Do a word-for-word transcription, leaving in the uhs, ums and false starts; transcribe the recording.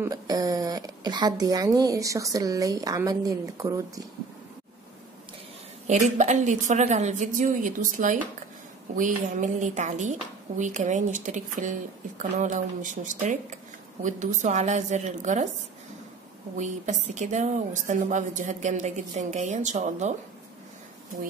آه الحد يعني الشخص اللي عمل لي الكروت دي. يا ريت بقى اللي يتفرج على الفيديو يدوس like ويعمل لي تعليق، وكمان يشترك في القناة لو مش مشترك، وتدوسوا على زر الجرس. وبس كده، واستنوا بقى فيديوهات جامدة جدا جاية ان شاء الله.